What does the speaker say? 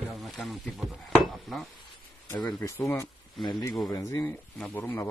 Να κάνουμε τίποτα. Απλά ευελπιστούμε με λίγο βενζίνη να μπορούμε να